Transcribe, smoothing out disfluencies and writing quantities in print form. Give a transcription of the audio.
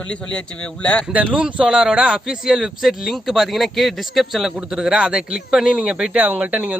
சொல்லியாச்சு உள்ள. இந்த லூம் சோலாரோட official website link பாத்தீங்கன்னா கீழே டிஸ்கிரிப்ஷன்ல கொடுத்துருக்கிறேன். அதை கிளிக் பண்ணி நீங்க போயிட்டு அவங்கள்ட்ட நீங்க.